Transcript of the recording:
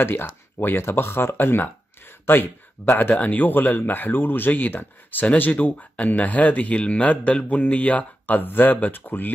هادئة ويتبخر الماء. طيب، بعد أن يغلى المحلول جيدا سنجد أن هذه المادة البنية قد ذابت.